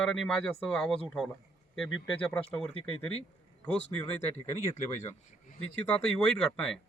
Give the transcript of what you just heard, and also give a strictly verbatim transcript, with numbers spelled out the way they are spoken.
माझ्या असं आवाज उठवला, या बिबट्याच्या प्रश्नावरती काहीतरी ठोस निर्णय त्या ठिकाणी घेतले पाहिजे. निश्चित आता ही वाईट घटना आहे.